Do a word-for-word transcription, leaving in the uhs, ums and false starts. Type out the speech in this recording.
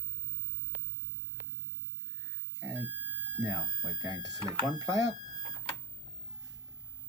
Okay, now we're going to select one player.